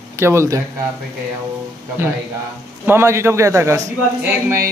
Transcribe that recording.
क्या बोलते हैं? कहाँ पे गया वो, कब आएगा? मामा के कब गया था आकाश? एक महीने।